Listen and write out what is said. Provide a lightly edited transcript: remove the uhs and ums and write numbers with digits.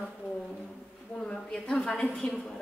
Cu bunul meu prieten Valentin.